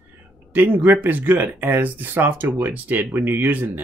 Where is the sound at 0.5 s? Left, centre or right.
Right.